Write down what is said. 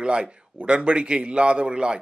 உடன்படிக்கை இல்லாதவர்களாய்.